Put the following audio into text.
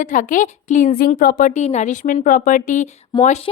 থাকে cleansing property, nourishment property, moisture.